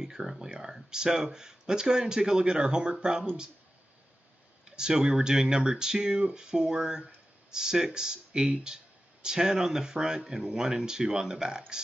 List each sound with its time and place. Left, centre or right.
0.0 s a sound: centre
0.6 s speech: centre
4.6 s speech: centre